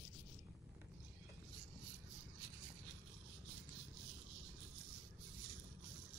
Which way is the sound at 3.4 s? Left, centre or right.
Right.